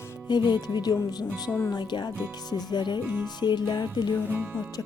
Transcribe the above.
Evet, videomuzun sonuna geldik. Sizlere iyi seyirler diliyorum. Hoşça.